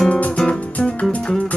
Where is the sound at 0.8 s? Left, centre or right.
Left.